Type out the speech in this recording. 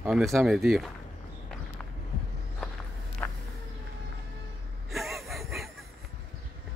¿A dónde se ha metido?